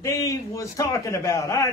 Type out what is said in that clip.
Dave was talking about. I